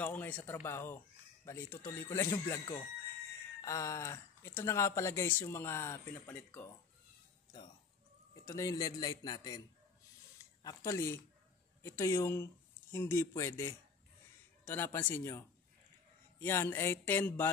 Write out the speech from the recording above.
Ako ngayon sa trabaho. Bali, tutuloy ko lang yung vlog ko. Ito na nga pala guys yung mga pinapalit ko. Ito na yung LED light natin. Actually, ito yung hindi pwede. Ito, napansin nyo. Yan ay 10.